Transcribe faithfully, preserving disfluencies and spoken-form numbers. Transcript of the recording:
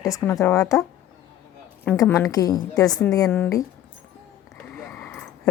పెట్టేసుకున్న తర్వాత ఇంకా మనకి తెలిసింది కదండి.